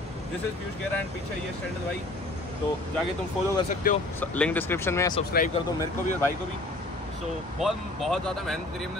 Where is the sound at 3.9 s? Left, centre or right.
Left.